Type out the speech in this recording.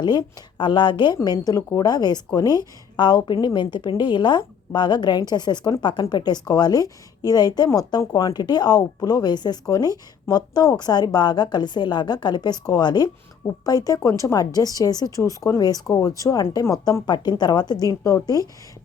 అలాగే మెంతులు కూడా వేసుకొని ఆవు పిండి, మెంతిపిండి ఇలా బాగా గ్రైండ్ చేసేసుకొని పక్కన పెట్టేసుకోవాలి. ఇదైతే మొత్తం క్వాంటిటీ ఆ ఉప్పులో వేసేసుకొని మొత్తం ఒకసారి బాగా కలిసేలాగా కలిపేసుకోవాలి. ఉప్పు అయితే కొంచెం అడ్జస్ట్ చేసి చూసుకొని వేసుకోవచ్చు. అంటే మొత్తం పట్టిన తర్వాత దీంతో.